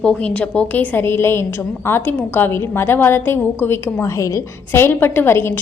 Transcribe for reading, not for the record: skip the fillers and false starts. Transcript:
போகின்ற போக்கே சரியில்லை என்றும், அதிமுகவில் மதவாதத்தை ஊக்குவிக்கும் வகையில் செயல்பட்டு வருகின்ற.